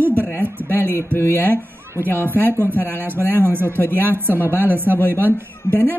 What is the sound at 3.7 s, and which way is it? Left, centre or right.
Speech, left.